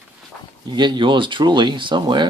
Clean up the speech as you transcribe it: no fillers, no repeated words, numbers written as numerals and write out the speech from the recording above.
You get yours truly somewhere.